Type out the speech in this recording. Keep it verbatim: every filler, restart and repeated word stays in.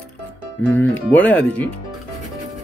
음, 뭘 해야 되지?